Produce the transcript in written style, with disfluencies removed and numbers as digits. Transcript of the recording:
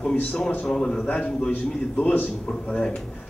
Comissão Nacional da Verdade em 2012, em Porto Alegre.